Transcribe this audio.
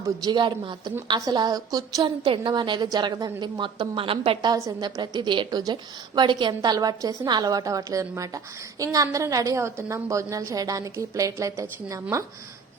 బుజ్జిగాడు మాత్రం అసలు కూర్చొని తినడం అనేది జరగదండి. మొత్తం మనం పెట్టాల్సిందే ప్రతిదీ A to Z. వాడికి ఎంత అలవాటు చేసినా అలవాటు అవ్వట్లేదు అనమాట. ఇంకా అందరం రెడీ అవుతున్నాం భోజనాలు చేయడానికి. ప్లేట్లు అయితే వచ్చిందమ్మ.